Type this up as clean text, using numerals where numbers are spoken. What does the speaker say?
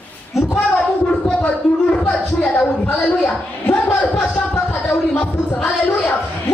Mkono wa Mungu ulikuwa juu ya Daudi. Haleluya. Mungu alikuwa ashampaka Daudi mafuta. Haleluya.